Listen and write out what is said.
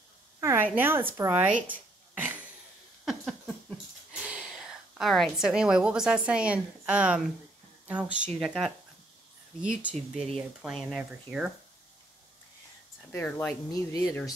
All right, now it's bright. All right, so anyway, what was I saying? Oh, shoot, I got a YouTube video playing over here. So I better, like, mute it or